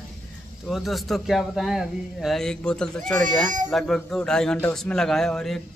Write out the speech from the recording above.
तो दोस्तों क्या बताएं, अभी एक बोतल तो चढ़ गया, लगभग 2-2.5 घंटा उसमें लगाया और एक।